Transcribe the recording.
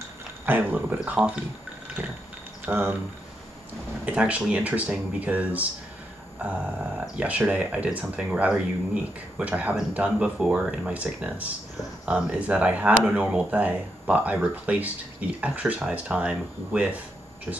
I have a little bit of coffee here. It's actually interesting because yesterday I did something rather unique, which I haven't done before in my sickness, is that I had a normal day, but I replaced the exercise time with just